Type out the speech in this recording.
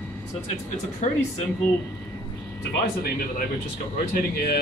So it's a pretty simple device at the end of the day. We've just got rotating air.